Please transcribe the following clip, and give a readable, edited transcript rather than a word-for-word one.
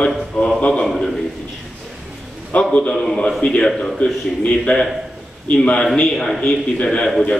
A magam örömét is. Aggodalommal figyelte a község népe, immár néhány évtizede, hogy a